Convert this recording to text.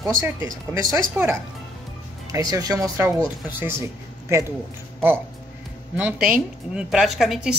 Com certeza. Começou a esporar. Aí, deixa eu mostrar o outro pra vocês verem. O pé do outro. Ó, não tem praticamente